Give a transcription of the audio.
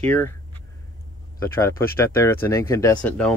Here, so I try to push that there. It's an incandescent dome.